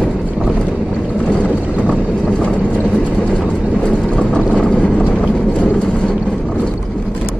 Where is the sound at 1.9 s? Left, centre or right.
Left.